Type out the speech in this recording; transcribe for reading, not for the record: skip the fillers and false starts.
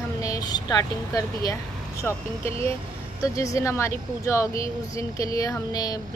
हमने स्टार्टिंग कर दिया है शॉपिंग के लिए। तो जिस दिन हमारी पूजा होगी उस दिन के लिए हमने।